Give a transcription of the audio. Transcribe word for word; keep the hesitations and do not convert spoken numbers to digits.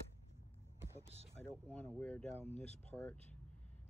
Oops, I don't want to wear down this part.